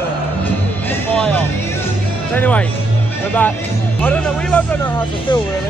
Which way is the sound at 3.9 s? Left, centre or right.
Centre.